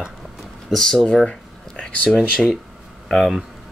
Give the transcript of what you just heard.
The silver Axuin sheet.